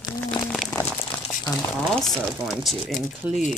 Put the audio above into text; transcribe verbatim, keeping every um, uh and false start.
I'm also going to include